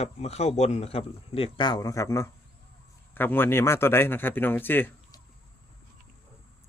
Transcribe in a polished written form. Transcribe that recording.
ครับมาเข้าบนนะครับเลข9นะครับเนาะ ครับงวดนี้มาตัวใดนะครับ พี่น้องที่